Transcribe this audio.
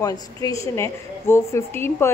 concentration है वो 15